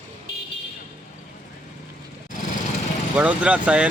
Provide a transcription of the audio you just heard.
વડોદરા શહેર.